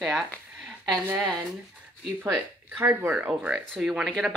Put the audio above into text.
That, and then you put cardboard over it. So you want to get a